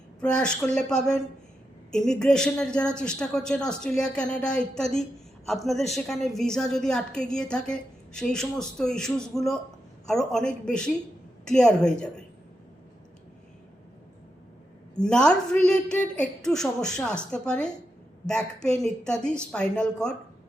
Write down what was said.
প্রয়াস করলে পাবেন। ইমিগ্রেশনের যারা চেষ্টা করছেন অস্ট্রেলিয়া, কানাডা ইত্যাদি, আপনাদের সেখানে ভিসা যদি আটকে গিয়ে থাকে, সেই সমস্ত ইস্যুসগুলো আরও অনেক বেশি ক্লিয়ার হয়ে যাবে। নার্ভ রিলেটেড একটু সমস্যা আসতে পারে, ব্যাক পেন ইত্যাদি, স্পাইনাল কর্ড।